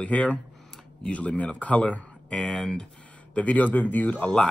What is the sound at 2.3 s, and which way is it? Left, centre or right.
Speech, centre.